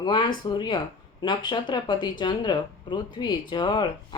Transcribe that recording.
ભગવાન સૂર્ય, નક્ષત્રપતિ ચંદ્ર, પૃથ્વી, જળ.